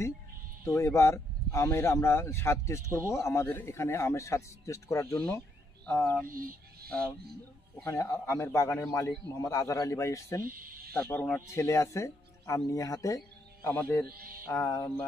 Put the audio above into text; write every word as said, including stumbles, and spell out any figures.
তো এবার আমের আমরা স্বাদ টেস্ট করব। আমাদের এখানে আমের স্বাদ টেস্ট করার জন্য ওখানে আমের বাগানের মালিক মোহাম্মদ আজহার আলী ভাই এসছেন, তারপর ওনার ছেলে আছে আম নিয়ে হাতে। আমাদের।